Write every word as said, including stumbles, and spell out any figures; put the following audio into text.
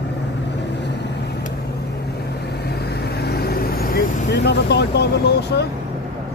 Do you not abide by the law, sir?